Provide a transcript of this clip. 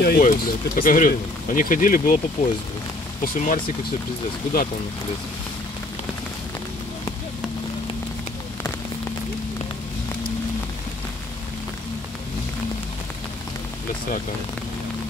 Пояс. Так я говорю, они ходили, было по пояс, блядь. После Марсика все пиздец. Куда там находиться? Бля, срака.